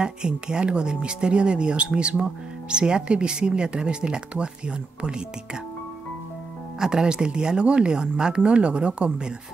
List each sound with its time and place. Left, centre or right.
0.0 s speech: centre
6.8 s speech: centre